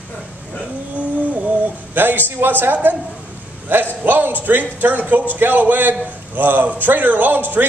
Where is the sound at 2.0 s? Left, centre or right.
Right.